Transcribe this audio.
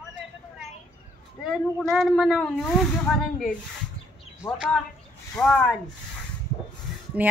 ते नुकुनान मनाउनु जो करेंगे। बता वाली।